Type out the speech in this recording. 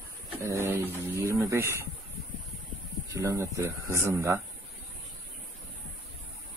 25 kilometre hızında.